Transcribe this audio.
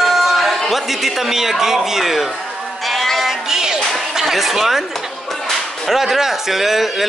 What did Tita Mia give you? Gift. This one? Hara, dara. Si.